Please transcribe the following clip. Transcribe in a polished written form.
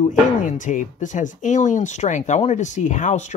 Alien tape. This has alien strength. I wanted to see how strong.